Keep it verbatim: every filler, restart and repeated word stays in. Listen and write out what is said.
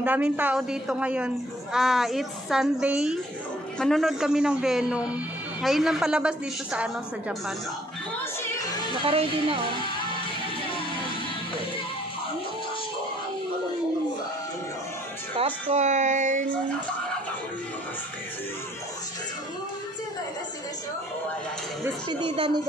Daming tao dito ngayon. Ah, it's Sunday. Manonood kami ng Venom. Ngayon lang palabas dito sa ano sa Japan. Naka-ready na oh. Popcorn. Despedida ni.